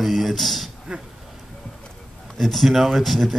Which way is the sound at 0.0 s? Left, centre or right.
Centre.